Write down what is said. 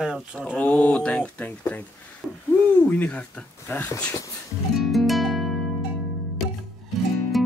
Оо, данг данг данг. Үу, энийг хар даа. Гайхамшигт.